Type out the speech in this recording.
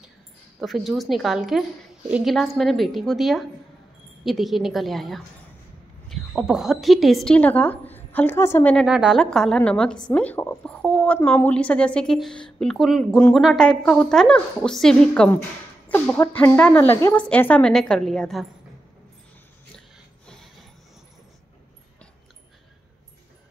तो फिर जूस निकाल के एक गिलास मैंने बेटी को दिया, ये देखिए निकल आया और बहुत ही टेस्टी लगा। हल्का सा मैंने ना डाला काला नमक इसमें, और बहुत मामूली सा, जैसे कि बिल्कुल गुनगुना टाइप का होता है ना, उससे भी कम, मतलब बहुत ठंडा ना लगे, बस ऐसा मैंने कर लिया था।